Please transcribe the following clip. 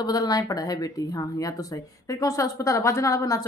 बदलना ही पड़ा है बेटी। हाँ, या तो सही। फिर कौन सा उस पर बाजन वाला बना।